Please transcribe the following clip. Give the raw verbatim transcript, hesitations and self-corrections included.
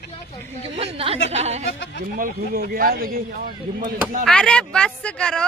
Gimbal नाच रहा है। गिम्बल खुश हो गया है, देखिए गिम्बल इतना। अरे बस करो।